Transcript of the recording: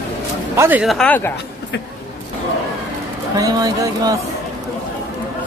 あとでちょっと払うから。カニまんいただきます。